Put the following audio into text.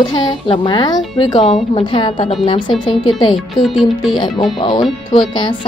ថាលម៉ើឬក៏មិនថាតែដំណាំផ្សេងៗទៀតទេគឺទាមទារឲ្យបងប្អូនធ្វើការ។